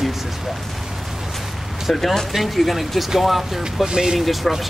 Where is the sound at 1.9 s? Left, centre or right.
Centre.